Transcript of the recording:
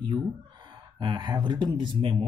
You have written this memo.